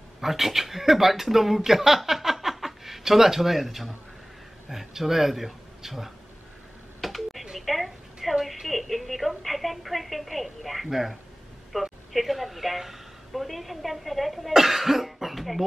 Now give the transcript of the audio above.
말투 너무 웃겨. 전화해야 돼, 전화. 네, 전화해야 돼요. 전화. 십니까? 서울시 120 다산 콜센터입니다. 네. 죄송합니다. 모든 상담사가 통화 중입니다.